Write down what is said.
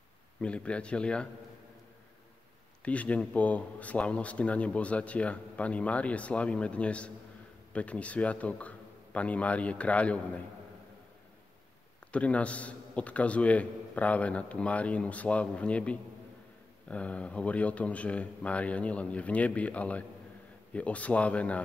Milí priatelia, týždeň po slávnosti na nebovzatia Panny Márie slávime dnes pekný sviatok Panny Márie Kráľovnej, ktorý nás odkazuje práve na tú Máriinu slávu v nebi. Hovorí o tom, že Mária nielen je v nebi, ale je oslávená.